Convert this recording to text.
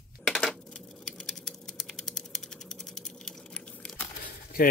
Okay,